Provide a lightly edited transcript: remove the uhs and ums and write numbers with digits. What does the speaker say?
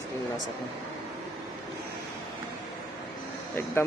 नसक्ने। एकदम।